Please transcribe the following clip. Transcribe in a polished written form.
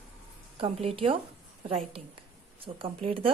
Complete your writing. So complete the